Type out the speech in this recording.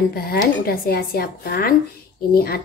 Bahan udah saya siapkan. Ini.